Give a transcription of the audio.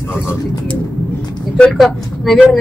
То есть вот такие. И только, наверное,